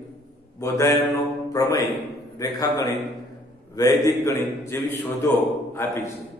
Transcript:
બોધાયનનો પ્રમેય, રેખાગણિત, વૈદિક ગણિત જેવી શોધો આપી છે.